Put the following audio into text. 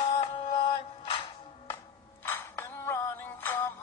Life, been running from.